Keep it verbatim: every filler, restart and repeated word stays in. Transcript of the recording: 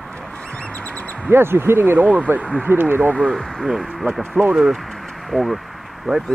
Yes, you're hitting it over, but you're hitting it over, you know, like a floater over, right? But